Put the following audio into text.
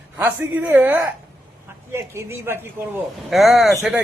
হাসি কি রে? হাসি আর কেঁদেই বা কি করবো? হ্যাঁ, সেটাই।